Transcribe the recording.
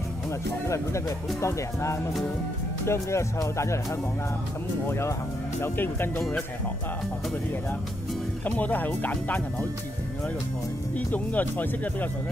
傳統嘅菜，因為本身佢係本當地人啦，咁啊佢將呢個菜帶咗嚟香港啦，咁我有幸有機會跟到佢一齊學啦，學到佢啲嘢啦。咁我覺得係好簡單同埋好自然嘅呢個菜。呢種嘅菜式咧比較上咧。